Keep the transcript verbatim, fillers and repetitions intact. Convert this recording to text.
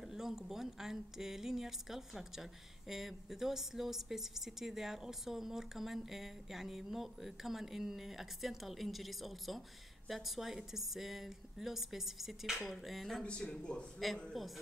Long bone and uh, linear skull fracture. Uh, those low specificity, they are also more common, uh, يعني more common in uh, accidental injuries also. That's why it is uh, low specificity for uh, Can be seen in both. Uh, both.